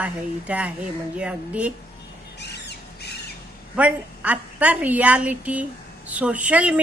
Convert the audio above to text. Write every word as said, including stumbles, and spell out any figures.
आहे, इथे आहे, म्हणजे अगदी. पण आत्ता रियालिटी सोशल.